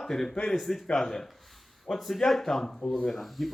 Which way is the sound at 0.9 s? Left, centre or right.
Centre.